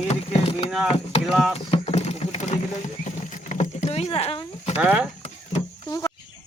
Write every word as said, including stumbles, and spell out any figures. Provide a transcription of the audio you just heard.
মিরকে মিনার glass পুকুর চলে গেলে। তুমি হ্যাঁ। তুমি।